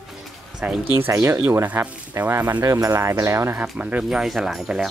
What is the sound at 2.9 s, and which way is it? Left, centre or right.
Speech, right.